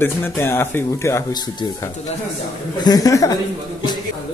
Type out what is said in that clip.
थिएन त्यहाँ, आफै उठ्यो, आफै सुत्यो खा।